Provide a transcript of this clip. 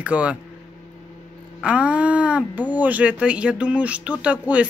А, боже, это, я думаю, что такое?